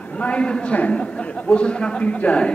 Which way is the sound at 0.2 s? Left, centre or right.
Left.